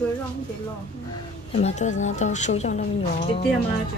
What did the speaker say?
Mà tôi ra tao số cho nó nhỏ.